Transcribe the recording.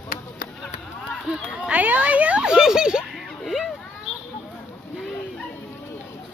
Ayo, ayo.